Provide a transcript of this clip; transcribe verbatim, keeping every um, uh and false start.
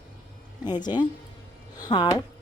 এই যে হার।